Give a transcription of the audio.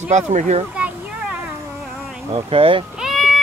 The bathroom right here. You got your armor on. Okay.